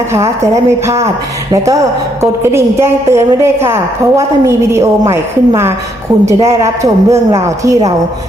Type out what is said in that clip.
นะคะ จะได้ไม่พลาด แล้วก็กดกระดิ่งแจ้งเตือนไว้ด้วยค่ะ เพราะว่าถ้ามีวิดีโอใหม่ขึ้นมา คุณจะได้รับชมเรื่องราวที่เรา